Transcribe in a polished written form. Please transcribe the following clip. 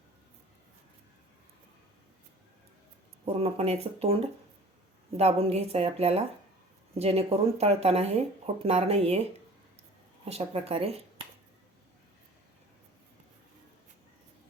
पूर्णपणे याचं तोंड दाबून घ्यायचं आहे आपल्याला, जेणेकरून तळताना हे फुटणार नाही आहे. अशा प्रकारे.